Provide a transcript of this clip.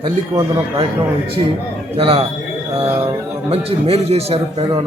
తల్లికి వందనం కార్యక్రమం ఇచ్చి చాలా మంచి మేలు చేశారు పేదవాళ్ళ.